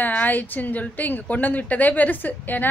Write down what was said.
ஆயிடுச்சுன்னு சொல்லிட்டு இங்கே கொண்டு வந்து விட்டதே பெருசு. ஏன்னா